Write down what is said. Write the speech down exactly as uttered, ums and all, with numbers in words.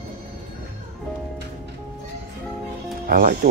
I like the